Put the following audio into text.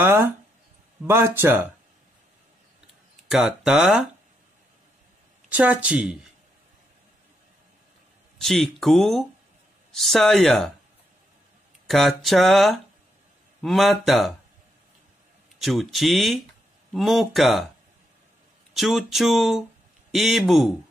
Baca. Kata caci. Ciku saya. Kaca mata. Cuci muka. Cucu ibu.